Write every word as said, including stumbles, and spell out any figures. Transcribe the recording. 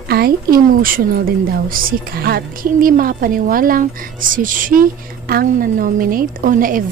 Ay emotional din daw si Kylie. At hindi makapaniwalang si She ang na-nominate o na.